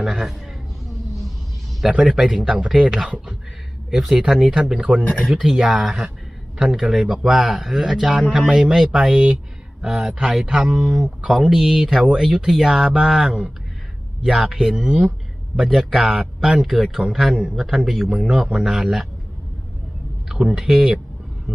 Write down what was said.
นะฮะ แต่ไม่ได้ไปถึงต่างประเทศหรอก FC ท่านนี้ท่านเป็นคนอยุธยาฮะ ท่านก็เลยบอกว่าอาจารย์ทำไมไม่ไป ถ่ายทำของดีแถวอยุธยาบ้าง อยากเห็นบรรยากาศบ้านเกิดของท่านว่าท่านไปอยู่เมืองนอกมานานแล้ว คุณเทพ